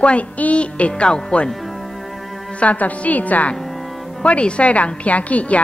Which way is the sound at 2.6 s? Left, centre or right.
Left.